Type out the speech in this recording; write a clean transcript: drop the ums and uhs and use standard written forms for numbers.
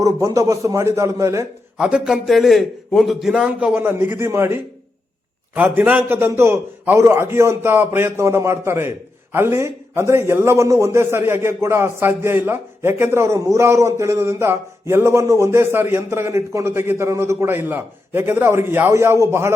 ಅವರು ಬಂದೋಬಸ್ತ್ ಮಾಡಿದಾದ್ಮೇಲೆ ಅದಕ್ಕಂತೇಳಿ ಒಂದು ದಿನಾಂಕವನ್ನ ನಿಗದಿ ಮಾಡಿ ಆ ದಿನಾಂಕದಂದು ಅವರು ಅಗೆಯುವಂತ ಪ್ರಯತ್ನವನ್ನ ಮಾಡ್ತಾರೆ. ಅಲ್ಲಿ ಅಂದ್ರೆ ಎಲ್ಲವನ್ನು ಒಂದೇ ಸಾರಿ ಅಗೆಯಕ್ಕೆ ಕೂಡ ಸಾಧ್ಯ ಇಲ್ಲ. ಯಾಕೆಂದ್ರೆ ಅವರು ನೂರಾರು ಅಂತ ಹೇಳಿರೋದ್ರಿಂದ ಎಲ್ಲವನ್ನು ಒಂದೇ ಸಾರಿ ಯಂತ್ರಗಳನ್ನ ಇಟ್ಕೊಂಡು ತೆಗಿತಾರೆ ಅನ್ನೋದು ಕೂಡ ಇಲ್ಲ. ಯಾಕೆಂದ್ರೆ ಅವರಿಗೆ ಯಾವ ಯಾವ ಬಹಳ.